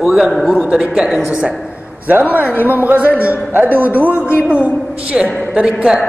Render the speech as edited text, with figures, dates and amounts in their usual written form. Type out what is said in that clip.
Orang guru tarikat yang sesat. Zaman Imam Ghazali ada 2000 syekh tarikat.